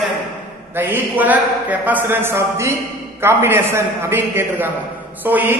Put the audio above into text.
The equivalent capacitance of the combination அப்படின்னு கேட்டிருக்காங்க. So.